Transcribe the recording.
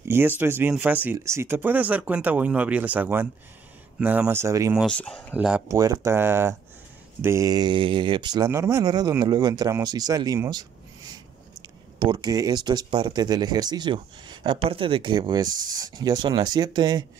Y esto es bien fácil. Si te puedes dar cuenta, hoy no abrí el zaguán. Nada más abrimos la puerta de, pues, la normal, ¿verdad? Donde luego entramos y salimos. Porque esto es parte del ejercicio. Aparte de que, pues, ya son las 7.